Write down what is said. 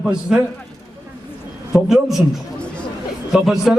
Kapasite topluyor musunuz? Kapasite.